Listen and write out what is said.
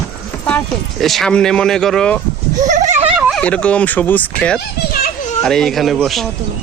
Perfect. সামনে মনে করো এরকম সবুজ ক্ষেত, আর এইখানে বসে।